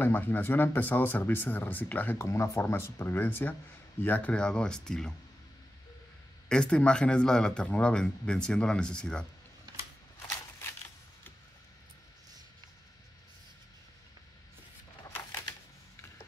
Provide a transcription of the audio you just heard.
La imaginación ha empezado a servirse de reciclaje como una forma de supervivencia y ha creado estilo. Esta imagen es la de la ternura venciendo la necesidad.